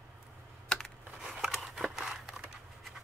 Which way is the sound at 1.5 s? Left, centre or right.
Centre.